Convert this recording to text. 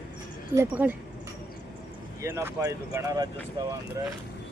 ले पकड़. ಏನಪ್ಪ ಇದು ಗಣರಾಜ್ಯೋತ್ಸವ ಅಂದರೆ?